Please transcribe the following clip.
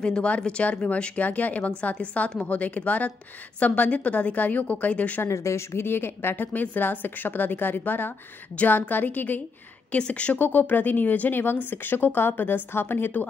बिंदुवार विचार विमर्श किया गया एवं साथ ही साथ महोदय के द्वारा संबंधित पदाधिकारियों को कई दिशा निर्देश भी दिए गए। बैठक में जिला शिक्षा पदाधिकारी द्वारा जानकारी की गई कि शिक्षकों को प्रतिनियोजन एवं शिक्षकों का पदस्थापन हेतु।